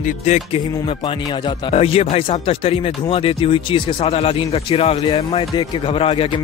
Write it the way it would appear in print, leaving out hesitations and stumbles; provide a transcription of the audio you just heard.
देख के ही मुंह में पानी आ जाता है। ये भाई साहब तश्तरी में धुआं देती हुई चीज के साथ अलादीन का चिराग लिया है। मैं देख के घबरा गया कि।